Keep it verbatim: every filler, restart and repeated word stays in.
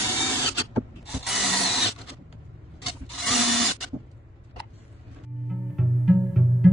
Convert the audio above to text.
(no speech)